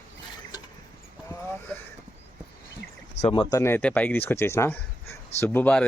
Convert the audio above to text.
So మొత్తాన్ని అయితే పైకి తీసుకొచ్చేసిన. సుబ్బుబార్.